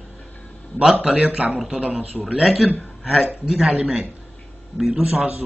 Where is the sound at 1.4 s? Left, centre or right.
Right.